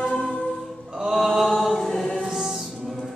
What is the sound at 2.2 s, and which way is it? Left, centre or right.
Music, centre.